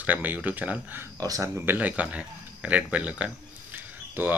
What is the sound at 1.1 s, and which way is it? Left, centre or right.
Speech, right.